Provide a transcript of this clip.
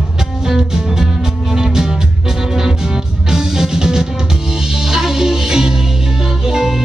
I can feel it in my bones.